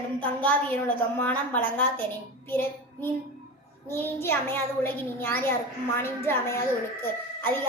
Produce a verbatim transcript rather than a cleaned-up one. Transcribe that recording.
தங்கா வியனுலகம் மானம் பழங்கா தெனின். பிற மீனின்றி அமையாது உலகினின் யார் யார்க்கும் மானின்றி அமையாது ஒழுக்கு. அதிகாரம்.